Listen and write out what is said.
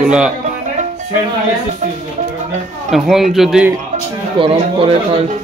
এখন যদি গরম পড়ে তাহলে।